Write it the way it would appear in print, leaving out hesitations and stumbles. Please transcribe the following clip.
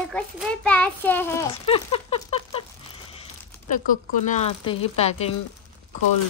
कुछ भी पैसे हैं। तो कुक्कू ने आते ही पैकिंग खोल।